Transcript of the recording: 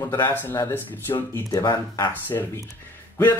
Encontrarás en la descripción y te van a servir. Cuídate.